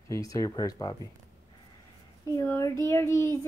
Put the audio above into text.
Okay, you say your prayers, Bobby. Dear, dear Jesus.